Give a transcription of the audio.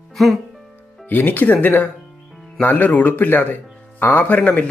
എനിക്കിതെന്തിനാ? നല്ലൊരു ഉടുപ്പില്ലാതെ, ആഭരണമില്ലാതെ.